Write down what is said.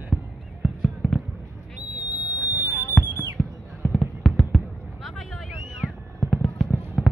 Ba kayo ayaw nyo?